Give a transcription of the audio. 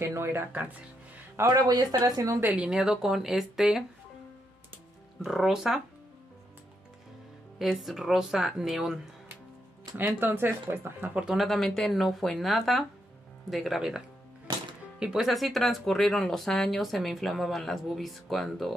Que no era cáncer. Ahora voy a estar haciendo un delineado con este rosa. Es rosa neón. Entonces, pues no, afortunadamente no fue nada de gravedad. Y pues así transcurrieron los años, se me inflamaban las boobies cuando